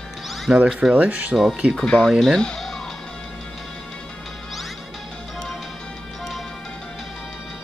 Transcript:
Another Frillish, so I'll keep Cobalion in.